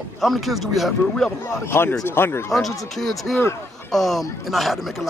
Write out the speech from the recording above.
How many kids do we have here? We have a lot of kids here. Hundreds, man. Hundreds of kids here. And I had to make a